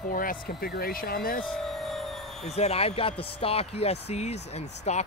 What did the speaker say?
4S configuration on this is that I've got the stock ESCs and stock